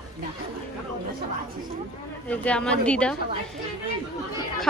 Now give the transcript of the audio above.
এই যে আমার দিদা।